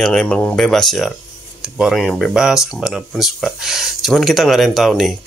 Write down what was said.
Yang emang bebas ya, tipe orang yang bebas kemanapun suka. Cuman kita nggak ada yang tahu nih.